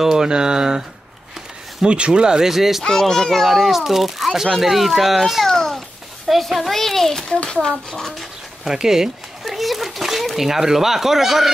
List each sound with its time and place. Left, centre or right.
0.0 s speech: centre
1.9 s speech: right
2.5 s a child's voice: centre
2.8 s a child's voice: centre
5.5 s a sound: centre
6.2 s a sound: centre
7.6 s speech: centre
8.6 s speech: centre
9.4 s splash: centre